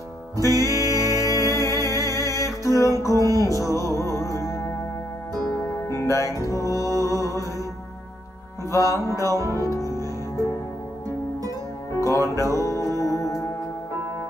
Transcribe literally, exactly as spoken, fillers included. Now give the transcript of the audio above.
Tiếc thương cung rồi đành thôi váng đông thuyền còn đâu.